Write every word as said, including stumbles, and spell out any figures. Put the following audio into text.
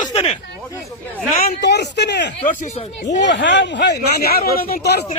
ತೋರಿಸ್ತೀನಿ, ನಾನ್ ತೋರಿಸ್ತೀನಿ. Who am I? ನಾನು ಯಾರು ಅನ್ನೋದನ್ನ ತೋರಿಸ್ತೀನಿ.